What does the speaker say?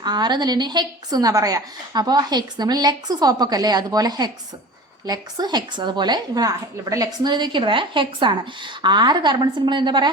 6 എന്നുള്ളതിന് ഹെക്സ് എന്നാ പറയാ. അപ്പോൾ ഹെക്സ്, നമ്മൾ ലെക്സ് സോപ്പൊക്കെ അല്ലേ, അതുപോലെ HECS, Lex HECS. അതുപോലെ ഇവിടെ ലെക്സ് എന്ന് എഴുതിയിരിക്കുന്നത് ഹെക്സ് ആണ്. 6 കാർബൺസ് നമ്മൾ എന്താ പറയുക?